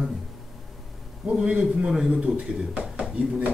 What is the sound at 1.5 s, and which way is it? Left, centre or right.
Speech, centre.